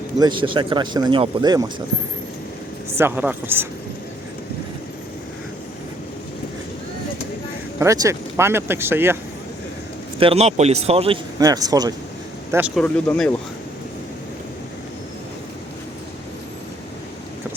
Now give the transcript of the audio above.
Ближче ще краще на нього подивимося. З цього ракурсу. До речі, пам'ятник ще є в Тернополі схожий. Ну як схожий? Теж королю Данилу.